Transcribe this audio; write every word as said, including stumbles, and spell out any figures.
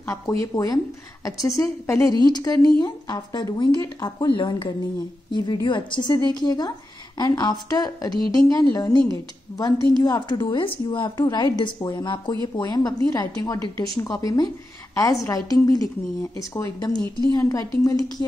आपको ये पोएम अच्छे से पहले रीड करनी है, after doing it आपको लर्न करनी है। ये वीडियो अच्छे से देखिएगा and after reading and learning it, one thing you have to do is you have to write this poem. आपको ये पोएम अपनी राइटिंग और डिक्टेशन कॉपी में एज राइटिंग भी लिखनी है। इसको एकदम neatly hand writing में लिखिए।